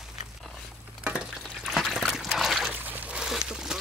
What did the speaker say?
Tiếp tục.